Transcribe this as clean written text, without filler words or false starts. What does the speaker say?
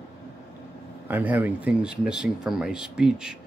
I'm having things missing from my speech.